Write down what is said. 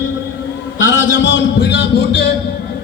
তারা যেমন বিনা ভোটে।